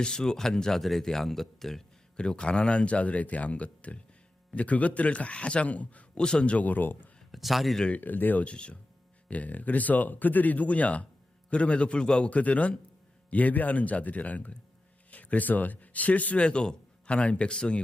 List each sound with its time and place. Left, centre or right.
0.0 s speech: centre
2.1 s speech: left
5.6 s speech: left
6.1 s speech: left
7.3 s a man's voice: centre
8.0 s speech: left
8.4 s speech: left
9.3 s speech: left
12.3 s a man's voice: left
16.4 s speech: left